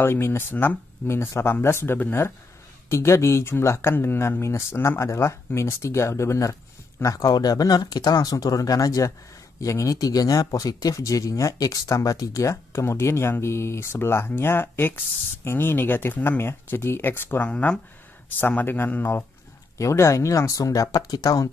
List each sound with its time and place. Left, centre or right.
0.0 s speech: left
7.3 s speech: left
19.8 s speech: left